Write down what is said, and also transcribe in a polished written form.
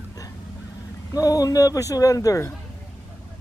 No, never surrender.